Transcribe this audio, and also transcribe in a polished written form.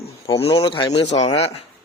ผมโน้ตรถไถมือสองฮะ